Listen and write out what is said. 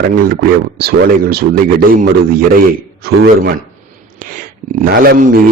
மரங்கள் இருக்கக்கூடிய சோலைகள் சூழ்ந்த இடைமருது இறையை சிவபெருமான் நலம்.